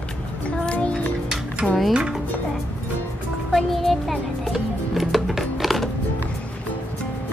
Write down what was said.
かわいい。かわいい。ここに入れたら大丈夫。うん。